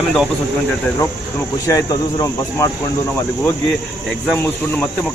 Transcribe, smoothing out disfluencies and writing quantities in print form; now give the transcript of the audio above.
ವಾಪಸ್ ಹೋಗ್ತೀವಿ ಅಂತ ಹೇಳ್ತಾ ಇದ್ರು. ತುಂಬ ಖುಷಿ ಆಯಿತು. ಅದು ಸಹ ಒಂದು ಬಸ್ ಮಾಡಿಕೊಂಡು ನಾವು ಅಲ್ಲಿಗೆ ಹೋಗಿ ಎಕ್ಸಾಮ್ ಮುಗಿಸ್ಕೊಂಡು ಮತ್ತೆ.